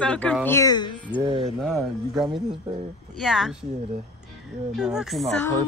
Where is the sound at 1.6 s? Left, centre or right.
Centre.